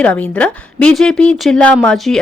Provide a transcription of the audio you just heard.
Ravindra, BJP ಜಿಲ್ಲಾ ಮಾಜಿ.